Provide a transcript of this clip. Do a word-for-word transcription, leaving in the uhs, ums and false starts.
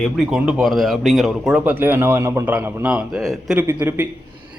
எப்படி கொண்டு போகிறது அப்படிங்கிற ஒரு குழப்பத்துலேயோ என்ன என்ன பண்ணுறாங்க அப்படின்னா வந்து திருப்பி திருப்பி.